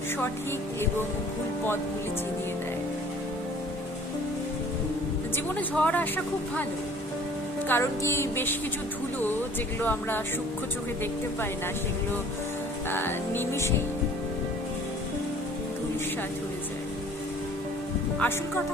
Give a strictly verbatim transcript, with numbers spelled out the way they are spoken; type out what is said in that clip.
সঠিক এবং ভুল পথগুলি চিনিয়ে দেয়। জীবনে ঝড় আসা খুব ভালো, কারণ কি বেশ কিছু ধুলো যেগুলো আমরা সূক্ষ্ম চোখে দেখতে পাই না, সেগুলো নিমিষেই ধূলিসাৎ হয়ে যায়। আসল কথা।